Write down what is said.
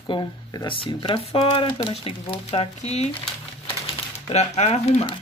Ficou um pedacinho pra fora, então a gente tem que voltar aqui pra arrumar.